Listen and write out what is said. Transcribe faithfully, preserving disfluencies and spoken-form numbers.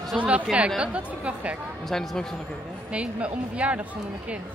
Zonder Dat is wel gek. kinderen. Dat, dat vind ik wel gek. We zijn er ook zonder kinderen. Nee, maar om mijn verjaardag zonder mijn kind.